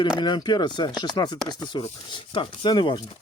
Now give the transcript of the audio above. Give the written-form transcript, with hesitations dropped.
мА, це 16340. Так, це не важливо.